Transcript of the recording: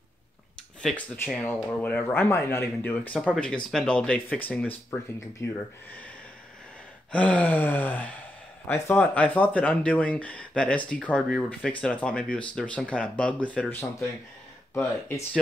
fix the channel or whatever. I might not even do it, because I'm probably just gonna spend all day fixing this freaking computer. I thought that undoing that SD card reader would fix it. I thought maybe there was some kind of bug with it or something, but